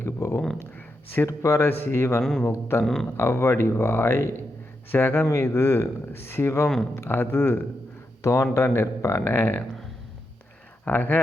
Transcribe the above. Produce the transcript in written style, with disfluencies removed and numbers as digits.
போவோம். சிற்பர சீவன் முக்தன் அவ்வடிவாய் செகமிது சிவம் அது தோன்ற நிற்பன. ஆக.